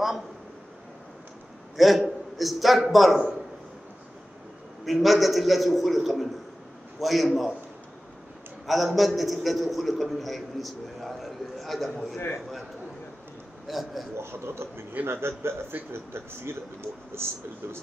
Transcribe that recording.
إيه؟ استكبر بالمادة التي خلق منها وهي النار، على المادة التي خلق منها إبليس آدم وهي. وحضرتك من هنا جت بقى فكرة تكفير.